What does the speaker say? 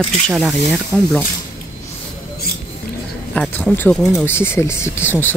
Capuche à l'arrière en blanc. À 30 €, on a aussi celles-ci qui sont